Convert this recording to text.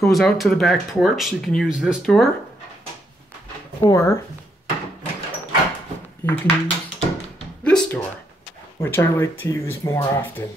Goes out to the back porch. You can use this door, or you can use this door, which I like to use more often.